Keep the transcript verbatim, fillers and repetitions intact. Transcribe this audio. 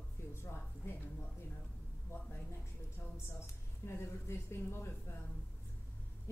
Feels right for them and what, you know, what they naturally tell themselves. You know, there, there's been a lot of um,